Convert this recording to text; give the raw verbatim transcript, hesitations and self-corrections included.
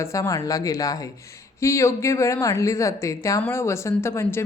मानला गेला आहे. ही योग्य वेळ मानली जाते, त्यामुळे वसंत पंचमी.